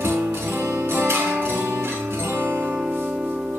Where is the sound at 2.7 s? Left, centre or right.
Right.